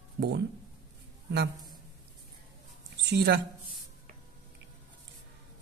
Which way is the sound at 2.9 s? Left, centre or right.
Right.